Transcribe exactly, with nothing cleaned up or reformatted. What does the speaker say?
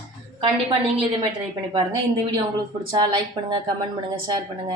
கண்டிப்பாக நீங்களும் இதே மாதிரி ட்ரை பண்ணி பாருங்கள். இந்த வீடியோ உங்களுக்கு பிடிச்சா லைக் பண்ணுங்கள், கமெண்ட் பண்ணுங்கள், ஷேர் பண்ணுங்கள்.